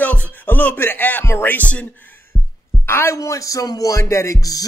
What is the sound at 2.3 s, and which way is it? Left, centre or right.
Heart sounds, centre.